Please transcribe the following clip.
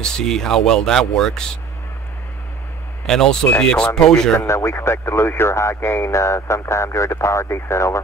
See how well that works. And also the exposure. Houston, we expect to lose your high gain sometime during the power descent, over.